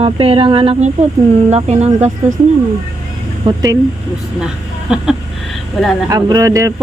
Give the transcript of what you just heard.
Pera ng anak niyo po, ang laki ng gastos niya, no? Hotel. Ubos na. Wala na. Abroader po.